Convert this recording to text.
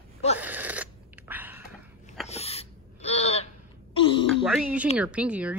What? Why are you using your pinky? Are